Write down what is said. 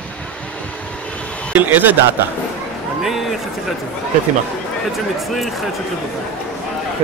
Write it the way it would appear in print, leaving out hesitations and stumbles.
איזה דת אתה? אני חצי חצי. חצי מה? חצי מצרי, חצי טריפוליטאי.